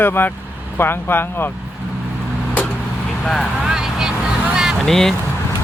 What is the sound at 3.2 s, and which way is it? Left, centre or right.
Speech, centre.